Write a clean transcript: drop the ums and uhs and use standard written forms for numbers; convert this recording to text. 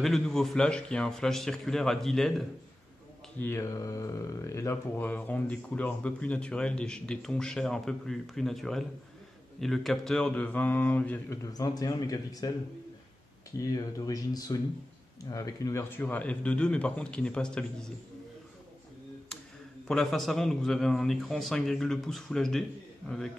Vous avez le nouveau flash qui est un flash circulaire à 10 LED qui est là pour rendre des couleurs un peu plus naturelles, des tons chairs un peu plus naturels. Et le capteur de 21 mégapixels qui est d'origine Sony, avec une ouverture à f2.2 mais par contre qui n'est pas stabilisée. Pour la face avant, donc vous avez un écran 5,2 pouces Full HD avec